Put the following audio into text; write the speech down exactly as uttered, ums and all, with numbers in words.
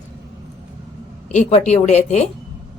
एक वाटी एवढे आहेत हे.